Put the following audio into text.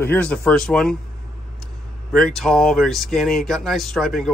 So here's the first one. Very tall, very skinny, got nice striping.